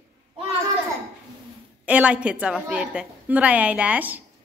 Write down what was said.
16. Elay tez cavab verdi. Nuray əyləş.